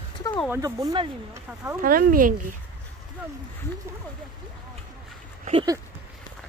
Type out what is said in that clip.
차단가 완전 못 날리네요. 자, 다음 다른 비행기. 비행기 하나 어디 갔지? 아,